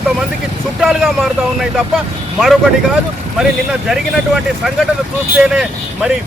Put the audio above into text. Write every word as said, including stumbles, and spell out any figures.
కొంతమందికి చుట్టాలుగా మారుతూ ఉన్నాయి తప్ప మరొకటి కాదు. మరి నిన్న జరిగినటువంటి సంఘటన చూస్తేనే మరి.